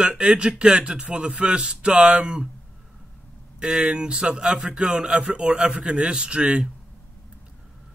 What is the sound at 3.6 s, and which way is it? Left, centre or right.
A man's voice, centre.